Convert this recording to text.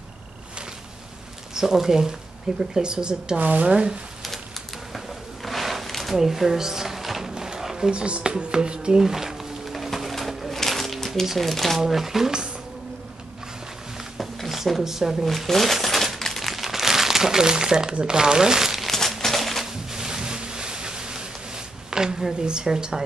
So, okay, paper plates was $1. Wafers. This is $2.50. These are $1 a piece. A single serving of this. Cutlery set is $1. I heard these hair ties.